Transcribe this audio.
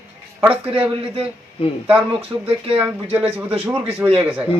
হঠাৎ করে বললিতে তার মুখ সুখ দেখে আমি বুঝে লাইছি বোধহয় শুভর কিছু হইয়া গেছে।